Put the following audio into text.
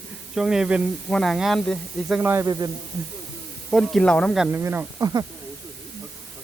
ช่วงนี้เป็นหัวหน้างานติอีกสักหน่อยไปเป็น คนกินเหล้านำกันนะพี่น้อง